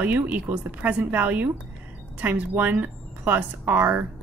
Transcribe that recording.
Equals the present value times 1 plus r.